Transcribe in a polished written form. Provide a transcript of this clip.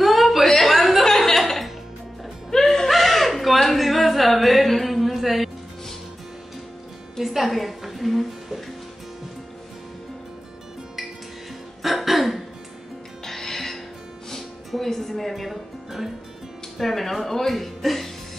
No, pues ¿cuándo? ¿Cuándo ibas a ver? ¿Lista? Uy, eso sí me da miedo. A ver. Espérame, no. Uy.